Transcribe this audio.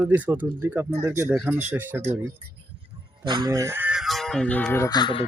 যদি চতুর্দিক আপনাদেরকে দেখানোর চেষ্টা করি তাহলে এই যে যেরকমটা।